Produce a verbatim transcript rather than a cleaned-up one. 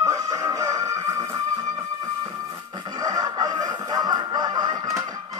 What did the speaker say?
Больше нет. И.